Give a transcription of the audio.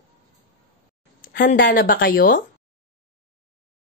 Handa na ba kayo?